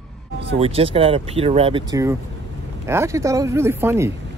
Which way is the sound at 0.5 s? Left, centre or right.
Centre.